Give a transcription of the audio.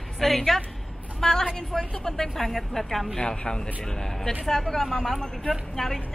Sehingga malah info itu penting banget buat kami. Alhamdulillah. Jadi saya tuh kalau mau malam mau tidur nyari.